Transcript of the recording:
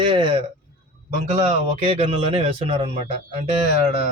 బంకుల ఒకే గన్నులోనే వేస్తున్నారు అనమాట. అంటే ఆడ.